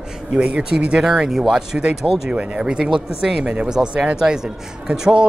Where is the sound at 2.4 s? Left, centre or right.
Right.